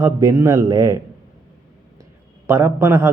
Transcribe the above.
ಬೆನ್ನಲ್ಲೇ ಪರಪ್ಪನ.